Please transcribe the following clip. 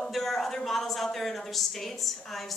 There are other models out there in other states. I've